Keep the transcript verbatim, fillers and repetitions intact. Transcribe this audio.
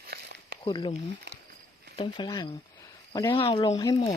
ขุดหลุม ต้นฝรั่ง วันนี้เอาลงให้หมด